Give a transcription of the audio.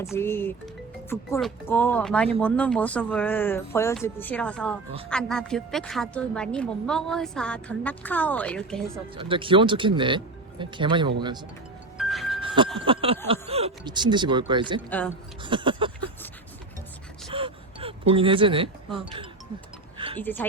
부끄럽고 많이 먹는 모습을 보여주기 싫어서 아, 나 뷔페 가도 많이 못 먹어서 돈 아까워 이렇게 해서. 완전 귀여운 척했네. 개 많이 먹으면서. 미친 듯이 먹을 거야 이제? 어. 봉인 해제네. 이제.